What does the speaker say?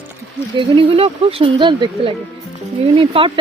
বেগুনিগুলো খুব সুন্দর দেখতে লাগে, বেগুনি।